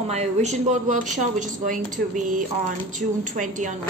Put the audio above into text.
My vision board workshop, which is going to be on June 20 on